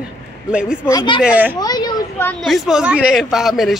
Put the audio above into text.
Late. We supposed to be there. We supposed to be there in 5 minutes.